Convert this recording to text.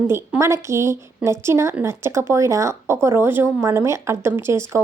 మనకి నచ్చినా నచ్చకపోయినా ఒకరోజు మనమే అర్థం చేసుకో.